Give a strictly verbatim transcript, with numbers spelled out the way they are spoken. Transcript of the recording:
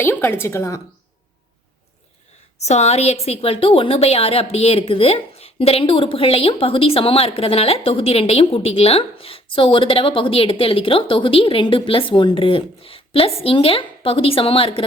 கழிச்சுக்கலாம். So ஆறு X equal to ஒன்று by ஆறு அப்படியே இருக்குது. இந்த ரெண்டு உறுப்புகள்லையும் பகுதி சமமாக இருக்கிறதுனால தொகுதி ரெண்டையும் கூட்டிக்கலாம். ஸோ ஒரு தடவை பகுதியை எடுத்து எழுதிக்கிறோம். தொகுதி ரெண்டு ப்ளஸ் ஒன்று ப்ளஸ் இங்கே பகுதி சமமாக இருக்கிற.